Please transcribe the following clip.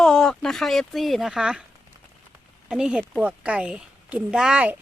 อกนะคะ FC นะคะ อันนี้เห็ดปวกไก่กินได้